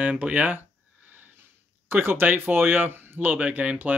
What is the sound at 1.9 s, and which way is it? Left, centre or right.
Speech, right.